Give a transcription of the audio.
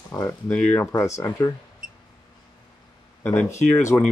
All right, and then you're going to press enter. And then here's when you